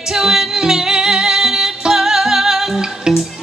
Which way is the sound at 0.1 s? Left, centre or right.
Centre.